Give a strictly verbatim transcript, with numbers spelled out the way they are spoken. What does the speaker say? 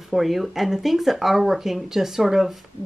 For you, and the things that are working just sort of